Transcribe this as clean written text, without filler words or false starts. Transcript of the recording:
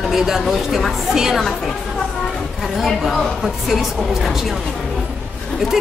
No meio da noite tem uma cena na frente. Caramba, aconteceu isso com o Constantino? Eu tenho